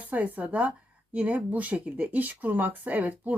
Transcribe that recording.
Arsaysa da yine bu şekilde. İş kurmaksa evet.